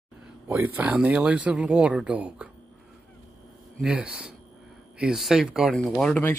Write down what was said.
We found the elusive water dog. Yes, he is safeguarding the water to make